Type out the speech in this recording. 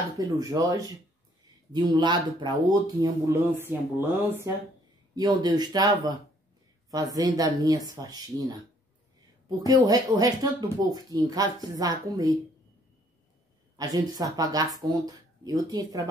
Pelo Jorge, de um lado para outro, em ambulância em ambulância, e onde eu estava fazendo as minhas faxinas. Porque o restante do povo que tinha em casa precisava comer. A gente precisava pagar as contas. Eu tinha que trabalhar.